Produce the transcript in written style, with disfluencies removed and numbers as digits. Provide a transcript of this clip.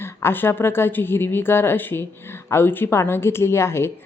अशा प्रकारची हिरवीगार अशी अळूची पानं घेतलेली आहेत.